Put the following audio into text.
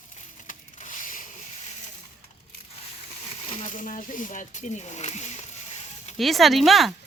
Isa Rima.